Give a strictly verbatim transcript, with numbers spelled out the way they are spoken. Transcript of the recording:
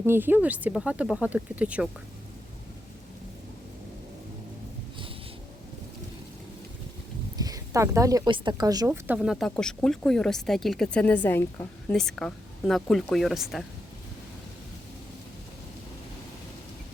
Одній гілочці багато-багато квіточок. Так, далі ось така жовта, вона також кулькою росте, тільки це низенька, низька, вона кулькою росте.